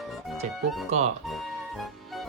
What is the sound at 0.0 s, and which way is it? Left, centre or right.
Music, centre.